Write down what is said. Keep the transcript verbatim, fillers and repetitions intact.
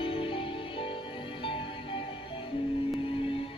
(no speech)